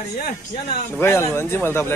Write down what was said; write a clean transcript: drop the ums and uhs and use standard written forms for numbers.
गइहाल्नु भने चाहिँ मैले तपाईँलाई।